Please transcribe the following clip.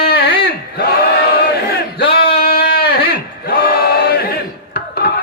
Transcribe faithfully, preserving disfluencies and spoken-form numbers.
Hind, Jai Hind.